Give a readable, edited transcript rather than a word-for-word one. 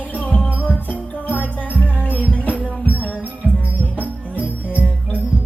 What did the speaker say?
ขอฉันก็จะให้แม้ลมหายใจให้เธอคน